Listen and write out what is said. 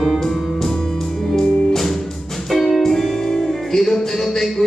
Que donde no tengo.